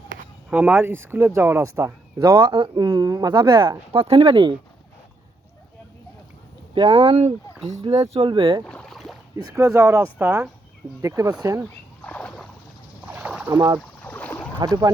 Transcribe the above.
আমার স্কুলে যাওয়ার রাস্তা, যাওয়া যাবে কতখানি পানি, প্যান ভিজলে চলবে। স্কুলে যাওয়ার রাস্তা দেখতে পাচ্ছেন, আমার হাঁটু পানি।